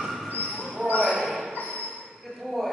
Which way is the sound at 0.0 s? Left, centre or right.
Centre.